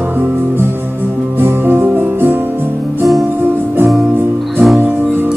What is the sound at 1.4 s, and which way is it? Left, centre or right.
Music, right.